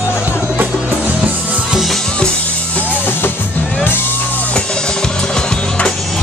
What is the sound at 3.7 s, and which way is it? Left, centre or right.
Music, left.